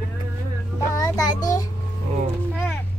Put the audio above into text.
Oh, tadi.